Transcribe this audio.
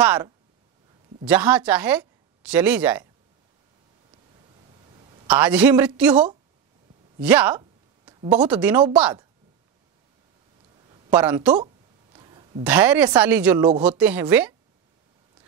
जहां चाहे चली जाए, आज ही मृत्यु हो या बहुत दिनों बाद, परंतु धैर्यशाली जो लोग होते हैं वे।